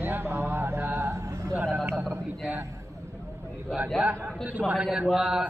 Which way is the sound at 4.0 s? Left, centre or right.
Right.